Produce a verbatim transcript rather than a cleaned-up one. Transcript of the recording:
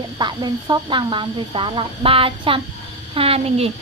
Hiện tại bên shop đang bán với giá là ba trăm hai mươi nghìn.